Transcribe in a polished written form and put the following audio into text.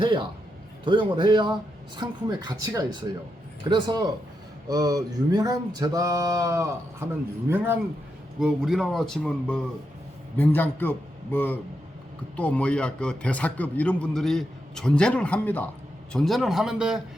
도용을 해야 상품의 가치가 있어요. 그래서 유명한 제다하는 유명한 그 우리나라 치면 뭐 명장급 뭐 또 뭐야 그 대사급 이런 분들이 존재는 합니다. 존재는 하는데.